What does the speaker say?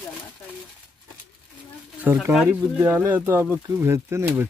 सरकारी विद्यालय है तो आप लोग क्यों भेजते नहीं बच्चे?